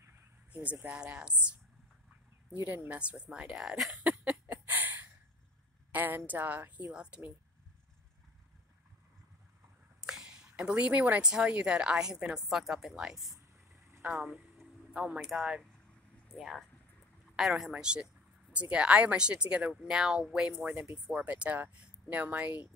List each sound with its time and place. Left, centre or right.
0.5 s speech: centre
2.6 s speech: centre
3.9 s a sound: centre
5.9 s a woman's voice: right
6.9 s speech: centre
9.9 s speech: centre
14.0 s a woman's voice: centre